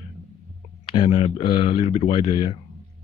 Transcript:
And a little bit wider, yeah.